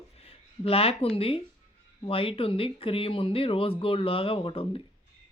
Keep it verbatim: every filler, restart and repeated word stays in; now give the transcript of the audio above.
Black ఉంది, white ఉంది, cream ఉంది, రోజ్ గోల్డ్ లాగా ఒకటి ఉంది.